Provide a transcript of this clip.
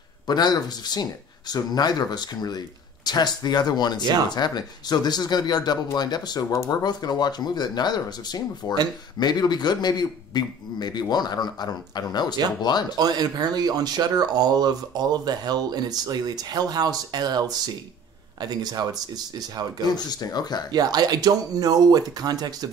But neither of us have seen it, so neither of us can really test the other one and see what's happening. So this is going to be our double blind episode where we're both going to watch a movie that neither of us have seen before. And maybe it'll be good, maybe it won't. I don't know. It's double blind. Oh, and apparently on Shudder, all of the Hell, and it's Hell House LLC, I think is how it goes. Interesting. Okay. Yeah, I don't know what the context of